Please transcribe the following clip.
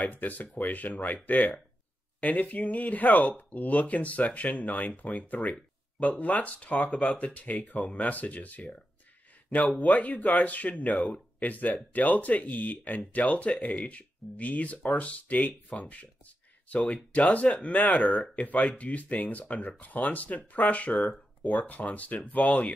This equation right there. And if you need help, look in section 9.3. But let's talk about the take-home messages here. Now, what you guys should note is that delta E and delta H, these are state functions. So it doesn't matter if I do things under constant pressure or constant volume.